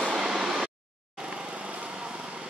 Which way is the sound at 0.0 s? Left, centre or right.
Centre.